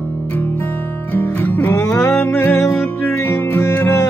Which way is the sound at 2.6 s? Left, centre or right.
Left.